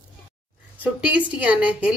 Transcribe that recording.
so டேஸ்டியான